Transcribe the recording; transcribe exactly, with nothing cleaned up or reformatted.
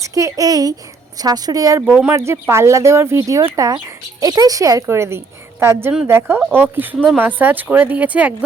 আজকে এই শাশুড়ি আর বৌমার যে পাল্লা দেওয়ার ভিডিওটা, এটাই শেয়ার করে দিই। তার জন্য দেখো ও কি সুন্দর মাসাজ করে দিয়েছে একদম।